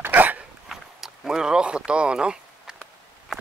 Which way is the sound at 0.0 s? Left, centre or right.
Right.